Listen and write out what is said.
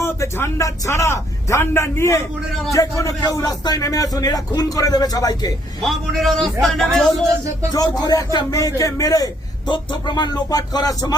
ঝান্ডা ছাড়া, ঝান্ডা নিয়ে যে কোনো কেউ রাস্তায় নেমে আসুন, এরা খুন করে দেবে সবাইকে। মা বোনেরা রাস্তায় নেমে আসুন। জোর করে একটা মেয়েকে মেরে তথ্য প্রমাণ লোপাট করার সময়।